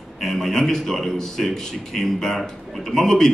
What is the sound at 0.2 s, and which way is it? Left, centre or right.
A man's voice, centre.